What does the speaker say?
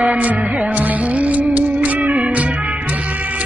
นแห่งนี้